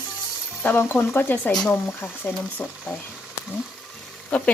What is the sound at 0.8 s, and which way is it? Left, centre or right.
Speech, left.